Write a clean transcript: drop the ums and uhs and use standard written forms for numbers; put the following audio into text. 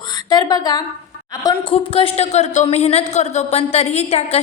तर बघा, आपण खूप कष्ट करतो, मेहनत करतो, पण तरीही त्या